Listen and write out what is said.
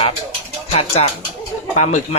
ถัดจากปลาหมึกมา